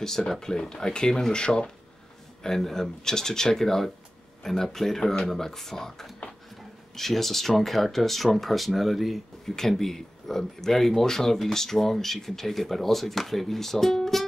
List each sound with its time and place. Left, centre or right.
0.3 s speech: centre
2.4 s speech: centre
5.0 s speech: left
5.3 s speech: centre
9.6 s speech: centre